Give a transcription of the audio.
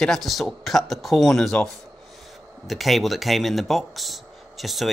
Did have to sort of cut the corners off the cable that came in the box, just so